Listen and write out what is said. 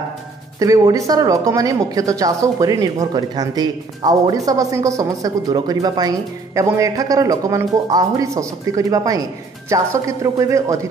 ତେବେ ଓଡ଼ିଶାର ଲୋକମାନେ ମୁଖ୍ୟତଃ ଚାଷ ଉପରେ ନିର୍ଭର କରିଥାନ୍ତି। ଆଉ ଓଡ଼ିଶାବାସୀଙ୍କ ସମସ୍ୟାକୁ ଦୂର କରିବା ପାଇଁ ଏବଂ ଏଠାକାର ଲୋକମାନଙ୍କୁ ଆହୁରି ସଶକ୍ତି କରିବା ପାଇଁ ଚାଷ କ୍ଷେତ୍ରକୁ ଏବେ ଅଧିକ।